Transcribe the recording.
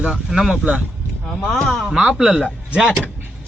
என்ன மாப்பிள்ள? ஆமா. மாப்பிள்ள இல்ல, ஜாக்.